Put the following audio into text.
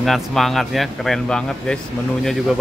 Dengan semangatnya keren banget guys, menunya juga.